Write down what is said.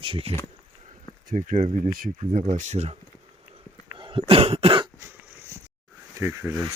Çekin. Tekrar video çekimine başlarım. Tekrardan.